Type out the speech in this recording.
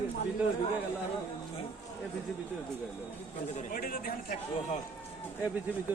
ভিতরে ঢুকে গেল, আরো এপিসি ভিতরে ঢুকে গেল। এপিসি ভিতরে।